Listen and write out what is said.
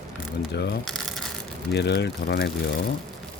먼저 위에를 덜어내고요.